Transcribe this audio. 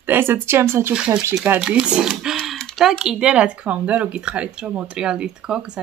და ესეც ჩემ საჩუქრებში გადის. და კიდე რა თქმა უნდა, რო გითხარით, რომ მოვტრიალდით თქო.